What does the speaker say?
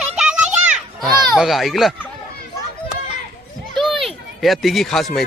हा बघा, ऐकलं? या तिघी खास.